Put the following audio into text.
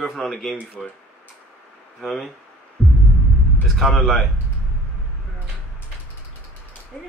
Girlfriend on the game before. You feel me? It's kind of like. Maybe.